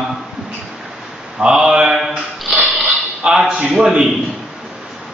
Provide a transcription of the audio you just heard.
好来，啊，请问你。